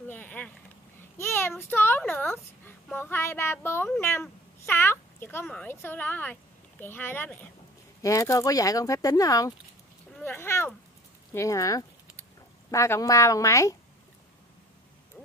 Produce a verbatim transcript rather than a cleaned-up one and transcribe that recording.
Nhà với em số nữa, một hai ba bốn năm sáu, chỉ có mỗi số đó thôi. Vậy thôi đó mẹ. Dạ, cô có dạy con phép tính không? Dạ không. Vậy hả? ba cộng ba bằng mấy?